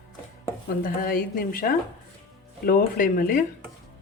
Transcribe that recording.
ಒಂದು 5 ನಿಮಿಷ ಲೋ ಫ್ಲೇಮಲ್ಲಿ.